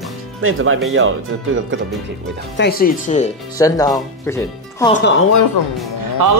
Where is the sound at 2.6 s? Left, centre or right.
Centre.